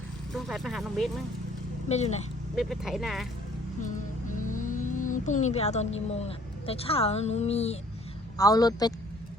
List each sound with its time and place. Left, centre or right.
0.3 s speech: centre
1.9 s a woman's voice: left
2.6 s speech: centre
3.8 s vehicle: left
6.1 s a woman's voice: left